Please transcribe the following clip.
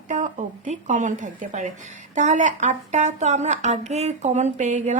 অবধি কমন থাকতে পারে। তাহলে 8টা তো আমরা আগেই কমন পেয়ে গেলাম।